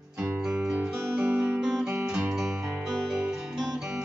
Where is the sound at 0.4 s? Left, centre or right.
Centre.